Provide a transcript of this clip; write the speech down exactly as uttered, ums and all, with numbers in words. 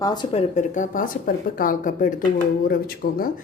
பாசிப்பருப்பு இருக்கா? பாசிப்பருப்பு கால் கப் எடுத்து ஊற வச்சுக்கோங்க.